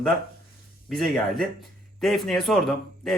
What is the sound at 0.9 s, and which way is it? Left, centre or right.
A man's voice, centre.